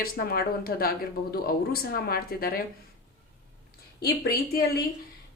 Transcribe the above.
ಮಾಡುವಂಥದ್ದಾಗಿರಬಹುದು, ಅವರು ಸಹ ಮಾಡ್ತಿದ್ದಾರೆ. ಈ ಪ್ರೀತಿಯಲ್ಲಿ.